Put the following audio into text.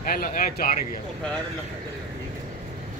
ایہہ چار ہیگے آ۔ اوہ خیر، اللہ کرے گا، ٹھیک ہے۔